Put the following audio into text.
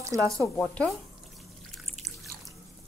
Glass of water.